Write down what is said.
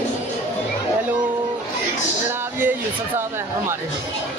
Hello जनाब, ये यूसुफ साहब हैं हमारे।